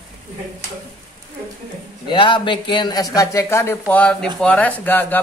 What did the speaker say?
Dia bikin SKCK di Polres gak.